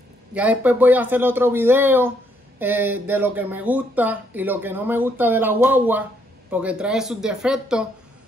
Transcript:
Ya después voy a hacer otro video de lo que me gusta y lo que no me gusta de la guagua, porque trae sus defectos.